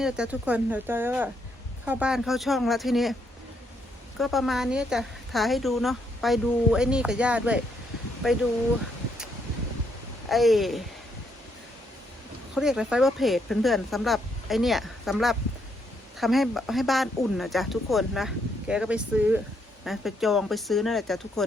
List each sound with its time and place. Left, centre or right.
0.0 s a woman's voice: centre
4.2 s a woman's voice: centre
10.2 s a woman's voice: centre
12.5 s a woman's voice: centre